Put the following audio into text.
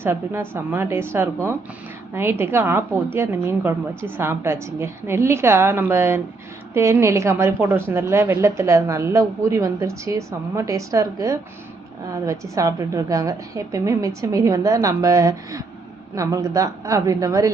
சாப்பிட்டிங்கன்னா செம்ம டேஸ்ட்டாக இருக்கும். நைட்டுக்கு ஆப்பம் ஊற்றி அந்த மீன் குழம்பு வச்சு சாப்பிட்டாச்சுங்க. நெல்லிக்காய் நம்ம தேன் நெல்லிக்காய் மாதிரி போட்டு வச்சுருந்தோம்ல வெல்லத்தில், அது நல்லா ஊறி வந்துருச்சு. செம்ம டேஸ்ட்டாக இருக்குது. அதை வச்சு சாப்பிட்டுட்டு இருக்காங்க. எப்பயுமே மிச்சம் மீதி வந்தால் நம்மளுக்கு தான் அப்படின்ற மாதிரி.